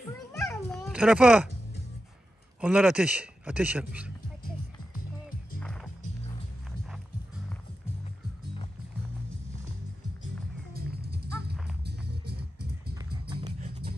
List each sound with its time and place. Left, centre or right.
0.3 s cat: centre
2.6 s a man's voice: centre
5.6 s music: centre
10.7 s music: right
13.3 s music: centre